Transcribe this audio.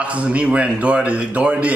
And he ran Dora the